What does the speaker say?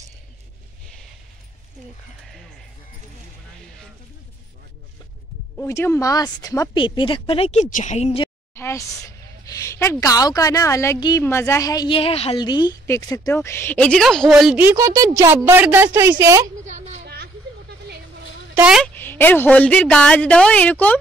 ওই যে मस्त মা পেঁপে দেখ পারা কি जाइंट भैंस। यार गांव का ना अलग ही मजा है। ये है हल्दी, देख सकते हो। এই জায়গা হলদি কত জবরদস্ত হইছে। তাই এর হলদির গাছ দাও এরকম।